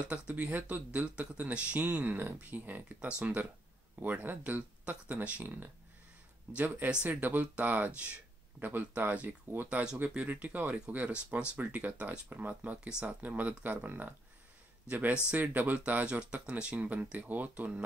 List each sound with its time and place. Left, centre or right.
0.0 s speech: centre
4.0 s speech: right